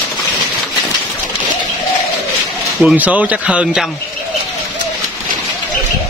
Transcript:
Quân số chắc hơn trăm.